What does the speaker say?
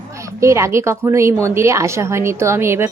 এর আগে কখনো এই মন্দিরে আসা হয়নি, তো আমি এবার।